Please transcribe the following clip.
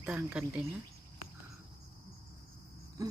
ต่างกันเด้นะ